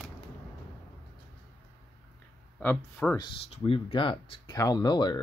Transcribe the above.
Up first, we've got Cal Miller.